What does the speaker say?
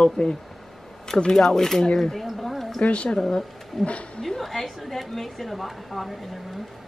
Open. Because we always in here. Damn blinds. Girl, shut up. You know, actually, that makes it a lot hotter in the room.